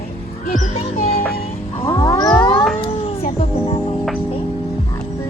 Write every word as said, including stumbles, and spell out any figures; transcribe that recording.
Iaitu Teng Teng. Oh. Siapa pernah main Teng? Tak.